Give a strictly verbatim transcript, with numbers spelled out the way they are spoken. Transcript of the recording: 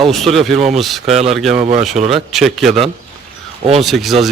Avusturya firmamız Kayalar G M B H olarak Çekya'dan on sekiz Haziran.